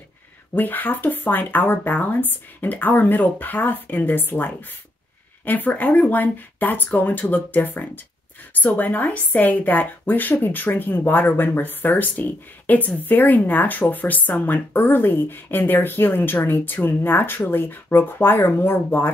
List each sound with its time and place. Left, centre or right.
0.6 s a woman's voice: left